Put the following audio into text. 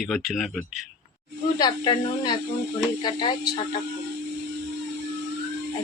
কি করছে না করছে। গুড আফটারনুন, এখন ঘড়ির কাঁটায় 6টা 20।